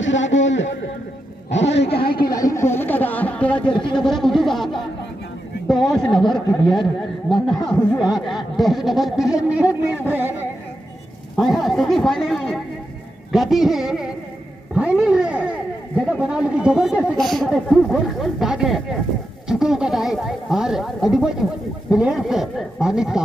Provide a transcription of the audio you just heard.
दूसरा गोल और जहां खिलाड़ी गोल का थोड़ा जर्सी नंबर बुझुगा 10 नंबर क्लियर मना हुआ 10 नंबर प्लेयर नियत मिल रहे आया सेमीफाइनल गति है फाइनल रे जगह बना लगी जबरदस्त गति करते 2 गोल दागे चुको कदाय और अडिमज प्लेयर्स और।